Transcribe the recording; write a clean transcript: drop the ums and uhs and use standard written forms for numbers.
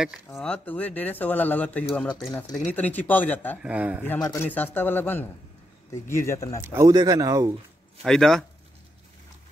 हाँ तो वह 150 वाला लगत है हमरा पहना से, लेकिन ई तनी चिपक जाता। हाँ। ये हमार तनी सस्ता वाला बन तो गिर जाता ना। औ देखा ना, औ आई दा।